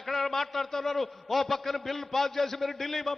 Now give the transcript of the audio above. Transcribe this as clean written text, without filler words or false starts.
ఎక్కడ మాట్లాడుతున్నారు, ఓ పక్కన బిల్లు పాస్ చేసి మీరు ఢిల్లీ.